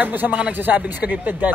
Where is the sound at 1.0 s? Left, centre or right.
Right.